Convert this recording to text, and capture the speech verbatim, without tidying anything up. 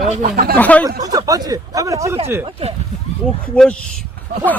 아이, 진짜 봤지? 카메라 찍었지? 오, 와, 씨.